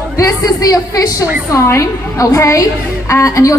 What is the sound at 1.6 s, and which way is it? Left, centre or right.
A woman's voice, left.